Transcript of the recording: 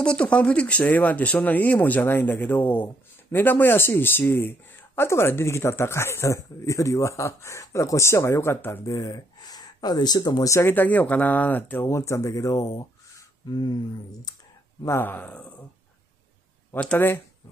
もとファンフィクション A1 ってそんなにいいもんじゃないんだけど、値段も安いし、後から出てきた高いのよりは、まだこっちの方が良かったんで、なのでちょっと持ち上げてあげようかなーって思ってたんだけど、まあ、終わったね。